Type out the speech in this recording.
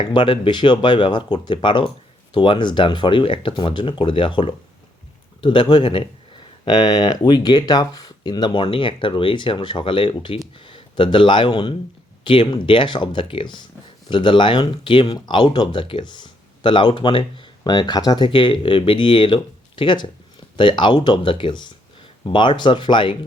একবারের বেশি অব্যয় ব্যবহার করতে পারো। তো one is done for you, একটা তোমার জন্য করে দেওয়া হলো। তো দেখো এখানে we get up in the morning একটা রয়েছে, আমরা সকালে উঠি। তা the lion came dash of the cage, তাহলে the lion came out of the cage। তাহলে আউট মানে মানে খাঁচা থেকে বেরিয়ে এলো, ঠিক আছে? তাই out of the cage. Birds are flying.